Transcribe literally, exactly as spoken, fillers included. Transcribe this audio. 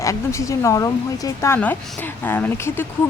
একদম সে যে নরম হয়ে যায় তা নয়, মানে খেতে খুব।